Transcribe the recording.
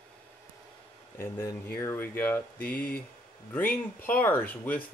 And then here we got the green pars with